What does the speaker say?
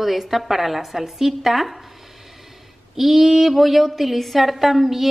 De esta para la salsita. Y voy a utilizar también